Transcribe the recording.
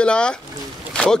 La. Ok.